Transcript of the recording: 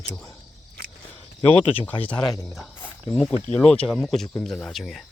요것도 지금 가지 달아야 됩니다. 열로 제가 묶어 줄 겁니다, 나중에.